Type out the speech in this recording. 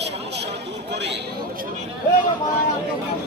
সমস্যা দূর করে।